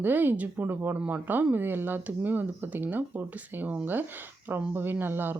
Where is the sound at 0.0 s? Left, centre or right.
Right.